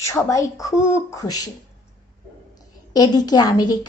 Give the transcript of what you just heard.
সবাই খুব খুশি। এদিকে আমেরিকা।